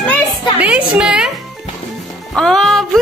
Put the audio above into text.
5 tane. 5 mi? Aa, bu